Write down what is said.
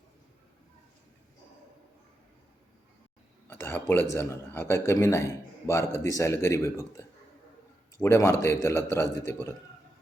आता हा पळत जाणार. हा काय कमी नाही, बारका दिसायला गरीब आहे फक्त. उड्या मारता येते त्याला, त्रास देते परत.